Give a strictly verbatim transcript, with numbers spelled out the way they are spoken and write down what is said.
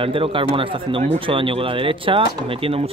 Delantero Carmona está haciendo mucho daño con la derecha, metiendo mucho.